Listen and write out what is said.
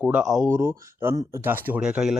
ಕೂಡ ಅವರು ರನ್ ಜಾಸ್ತಿ ಹೊಡೆಯೋಕ್ಕಾಗಿಲ್ಲ.